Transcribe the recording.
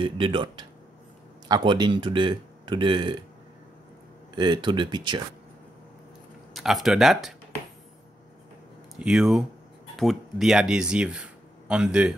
The dot according to the picture. After that, you put the adhesive on the